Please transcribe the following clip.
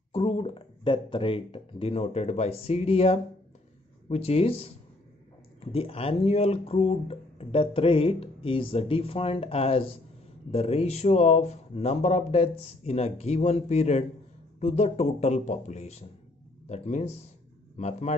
Crude death rate denoted by CDR, which is the annual crude death rate, is defined as the ratio of number of deaths in a given period to the total population. That means mathematically.